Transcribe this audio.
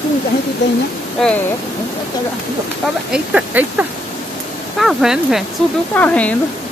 Que a gente tem, né? É. Eita, eita. Tá vendo, gente? Subiu correndo.